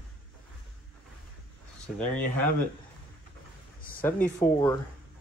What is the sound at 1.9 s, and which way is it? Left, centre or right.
Speech, centre.